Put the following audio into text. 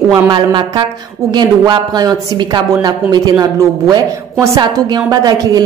Ou an mal makak, ou gen dwa pran yon ti bikabonak ou mete nan dlo bwè. Konsa tou gen yon bagay ki rele.